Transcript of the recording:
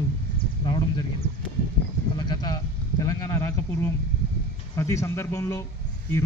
రావడం జరిగింది. అలా గత తెలంగాణ రాకపూర్వం ప్రతి సందర్భంలో ఈ